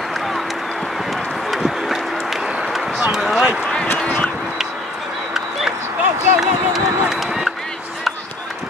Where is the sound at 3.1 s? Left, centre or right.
Centre.